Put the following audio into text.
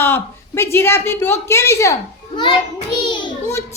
ભાઈ, જીરાફની ડોક કેવી છે? મોટી. ઊંચી.